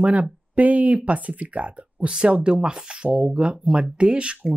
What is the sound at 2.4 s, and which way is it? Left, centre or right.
Speech, right.